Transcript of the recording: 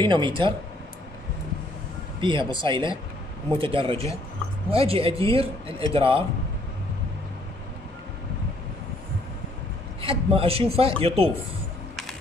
Urinometer بيها بصيلة متدرجة، واجي ادير الادرار حد ما اشوفه يطوف.